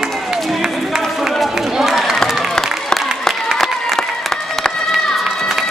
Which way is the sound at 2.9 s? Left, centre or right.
Centre.